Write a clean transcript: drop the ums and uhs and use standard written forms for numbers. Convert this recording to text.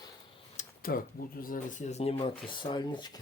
Так, буду зараз я знімати сальнички.